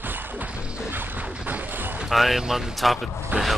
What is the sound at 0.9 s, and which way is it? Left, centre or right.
Music, right.